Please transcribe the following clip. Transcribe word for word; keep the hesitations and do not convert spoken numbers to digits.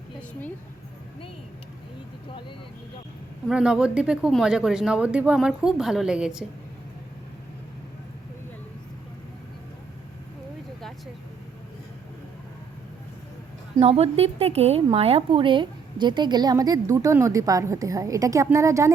কাশ্মীর। আমরা নবদ্বীপে খুব মজা করেছি, নবদ্বীপও আমার খুব ভালো লেগেছে। ওই যে গাছের। নবদ্বীপ থেকে মায়াপুরে যেতে গেলে আমাদের দুটো নদী পার হতে হয়, এটা কি আপনারা জানেন?